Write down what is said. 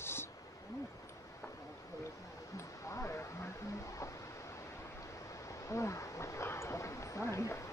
Oh, sun.